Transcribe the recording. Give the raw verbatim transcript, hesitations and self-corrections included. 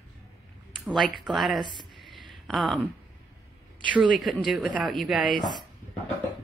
Like Gladys. Um, truly couldn't do it without you guys.